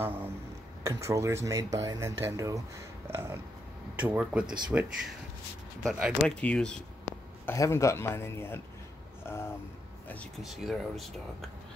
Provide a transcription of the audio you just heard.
controllers made by Nintendo to work with the Switch. But I'd like to use, I haven't gotten mine in yet. As you can see, they're out of stock.